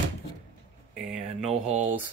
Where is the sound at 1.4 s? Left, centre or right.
Right.